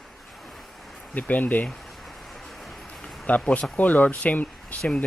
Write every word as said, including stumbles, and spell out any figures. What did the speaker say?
Depende. Tapos sa color, same same.